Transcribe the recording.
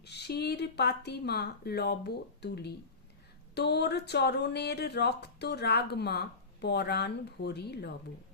শির পাতি মা লব তুলি, তোর চরণের রক্ত রাগ মা পরাণ ভরি লব।